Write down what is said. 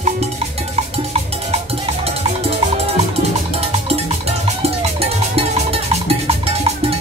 (no speech)